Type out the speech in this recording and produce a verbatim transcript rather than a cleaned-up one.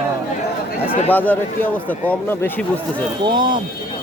আজকে বাজারে কি অবস্থা, কম না বেশি বুঝতেছেন? কম।